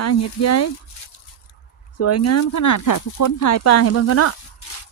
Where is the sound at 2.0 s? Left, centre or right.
Left.